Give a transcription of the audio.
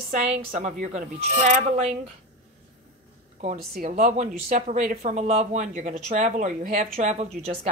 Saying some of you are going to be traveling, going to see a loved one. You separated from a loved one. You're going to travel or you have traveled. You just got